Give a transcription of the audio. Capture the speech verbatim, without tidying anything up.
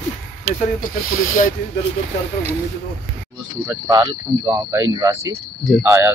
नहीं सर, ये तो फिर पुलिस भी आई थी, इधर उधर चारों तरफ घूमी थी तो। वो सूरजपाल गांव का ही निवासी आया।